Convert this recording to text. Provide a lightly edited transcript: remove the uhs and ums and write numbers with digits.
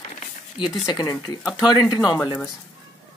ये थी second entry. अब third entry normal है बस।